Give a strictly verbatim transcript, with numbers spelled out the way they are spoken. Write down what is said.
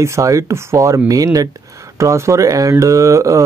Site for mainnet transfer and.